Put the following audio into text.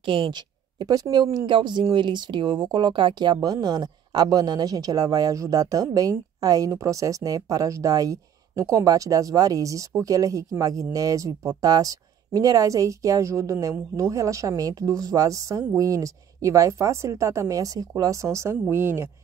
Quente. Depois que meu mingauzinho ele esfriou, eu vou colocar aqui a banana. A banana, gente, ela vai ajudar também aí no processo, né, para ajudar aí no combate das varizes, porque ela é rica em magnésio e potássio, minerais aí que ajudam, né, no relaxamento dos vasos sanguíneos e vai facilitar também a circulação sanguínea.